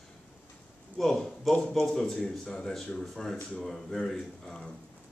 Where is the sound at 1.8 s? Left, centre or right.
Centre.